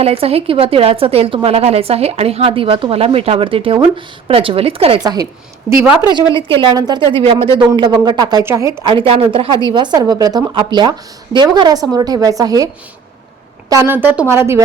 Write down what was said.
घालायचं आहे किंवा तिळाचं तेल तुम्हाला घालायचं आहे आणि हा दिवा तुम्हाला मिठावरती ठेवून प्रज्वलित करायचा आहे. दिवा प्रज्वलित केल्यानंतर त्या दिव्यामध्ये 2 लवंग टाकायचे आहेत आणि त्यानंतर हा दिवा सर्वप्रथम आपल्या देवघरासमोर ठेवायचा आहे. त्यानंतर तुम्हाला दिव्या